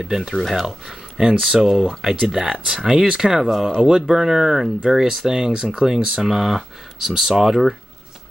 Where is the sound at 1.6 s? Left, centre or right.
Centre.